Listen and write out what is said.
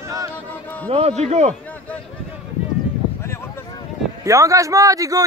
Non, Digo. Il y a engagement, Digo.